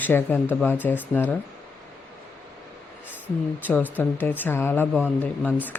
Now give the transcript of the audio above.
అభిషేకం ఎంత బాగా చేస్తున్నారో చూస్తుంటే చాలా బాగుంది మనసుకి.